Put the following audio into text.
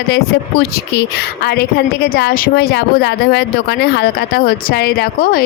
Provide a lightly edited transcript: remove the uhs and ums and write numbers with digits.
এসে পুচকি। আর এখান থেকে যাওয়ার সময় যাবো দাদাভাইয়ের দোকানে, হালখাতা হচ্ছে। আর এই দেখো।